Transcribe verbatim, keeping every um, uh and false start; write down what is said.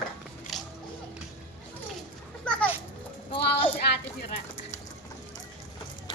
Kawawa si ate sira.